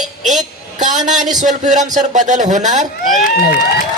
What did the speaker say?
एक काना आणि स्वल्पविराम सर बदल होणार नाही.